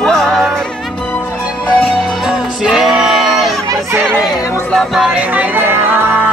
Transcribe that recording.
Siempre seremos la pareja ideal.